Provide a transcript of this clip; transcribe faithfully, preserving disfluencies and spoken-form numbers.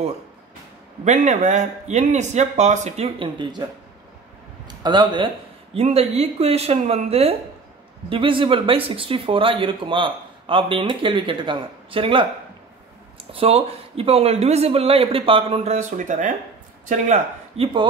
Whenever n is a positive integer. அதாவது இந்த equation வந்து divisible by sixty ஃபோராக இருக்குமா அப்படின்னு கேள்வி கேட்டிருக்காங்க, சரிங்களா? ஸோ இப்போ உங்களுக்கு டிவிசிபிள்லாம் எப்படி பார்க்கணுன்றதை சொல்லித்தரேன், சரிங்களா? இப்போ.